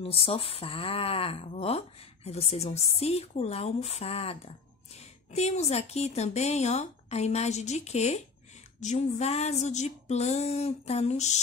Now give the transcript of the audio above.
No sofá, ó. Aí vocês vão circular a almofada. Temos aqui também, ó, a imagem de quê? De um vaso de planta no